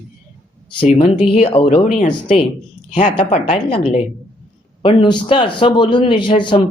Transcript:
श्रीमंती ही औरवणी असते हे आता पटायला लागले, पण नुसतं असं बोलून विषय संप.